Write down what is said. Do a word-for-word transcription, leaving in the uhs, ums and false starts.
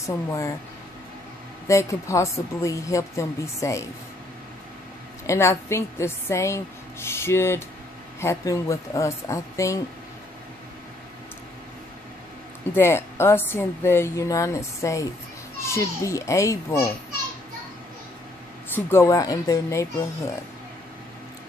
Somewhere that could possibly help them be safe. And I think the same should happen with us. I think that us in the United States should be able to go out in their neighborhood.